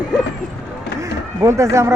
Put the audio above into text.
বলতেছে আমরা।